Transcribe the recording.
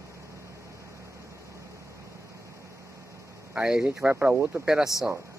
Aí a gente vai para outra operação.